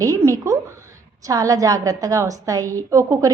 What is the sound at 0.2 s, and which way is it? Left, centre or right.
A woman's voice, right.